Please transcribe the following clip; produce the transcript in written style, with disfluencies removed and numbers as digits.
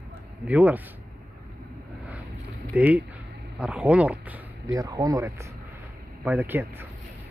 Viewers, they are honored. They are honored by the cat.